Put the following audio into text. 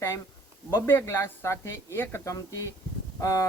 Time 2 glass સાથે 1 ચમચી.